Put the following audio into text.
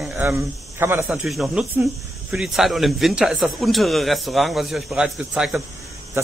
Kann man das natürlich noch nutzen für die Zeit. Und im Winter ist das untere Restaurant, was ich euch bereits gezeigt habe, das